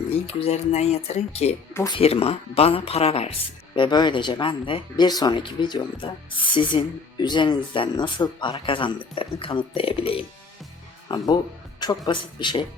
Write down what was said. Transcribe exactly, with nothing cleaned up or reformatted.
Link üzerinden yatırın ki bu firma bana para versin. Ve böylece ben de bir sonraki videomda sizin üzerinizden nasıl para kazandıklarını kanıtlayabileyim. Ha, bu çok basit bir şey.